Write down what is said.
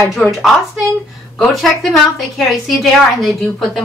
George Austin. Go check them out. They carry CJR and they do put them